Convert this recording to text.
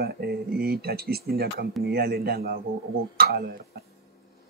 I-Dutch East India Company yalenta ngako okokuqala.